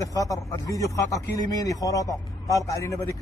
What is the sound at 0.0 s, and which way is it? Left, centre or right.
A man's voice, left.